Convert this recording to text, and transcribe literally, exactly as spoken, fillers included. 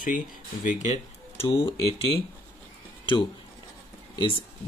three, we get two eighty-two. Is.